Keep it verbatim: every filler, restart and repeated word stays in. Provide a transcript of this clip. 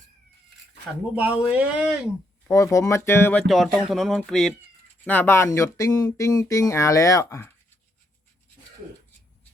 ขันเบาๆเอง พอผมมาเจอมาจอดตรงถนนคอนกรีต หน้าบ้านหยดติ้งติ้งติ้งอ่าแล้ว